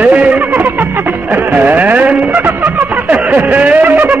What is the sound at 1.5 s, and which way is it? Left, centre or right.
Music, right.